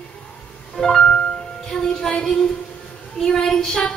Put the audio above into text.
Kelly driving, me riding shotgun.